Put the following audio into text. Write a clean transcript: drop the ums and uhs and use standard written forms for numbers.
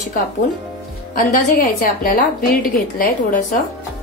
कापून अंदाजे घ्यायचंय आपल्याला. बीट घेतलंय थोडंसं.